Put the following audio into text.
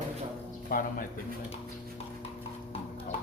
ปลาหน่อไม้เต็มเลย